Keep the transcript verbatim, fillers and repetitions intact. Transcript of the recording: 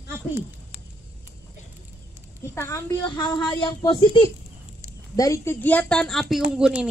Api. Kita ambil hal-hal yang positif dari kegiatan api unggun ini.